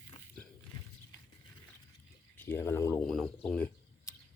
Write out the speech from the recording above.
เพลี้ยกำลังลงพี่น้องพวกนี้